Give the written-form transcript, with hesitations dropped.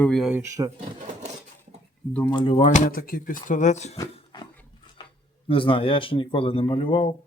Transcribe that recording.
Я ще до малювання такий пістолет. Не знаю, я ще ніколи не малював.